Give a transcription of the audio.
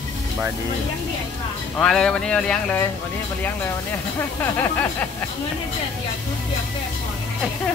สบายดี เลี้ยงเบียร์ดีกว่า เอามาเลยวันนี้มาเลี้ยงเลย วันนี้มาเลี้ยงเลยวันนี้ เอาเงินให้แจกเบียร์ชุดเบียร์แจกของให้เลี้ยง